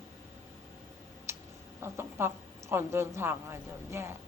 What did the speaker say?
เราต้องพักก่อนเดินทางอะเดี๋ยวแย่